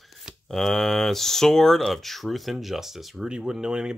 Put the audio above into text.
Sword of Truth and Justice. Rudy wouldn't know anything.